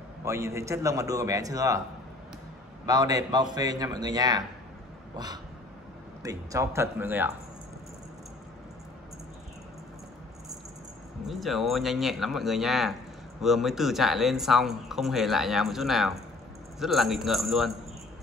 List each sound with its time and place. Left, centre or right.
0.2 s a man's voice: centre
2.9 s a man's voice: centre
11.2 s speech: centre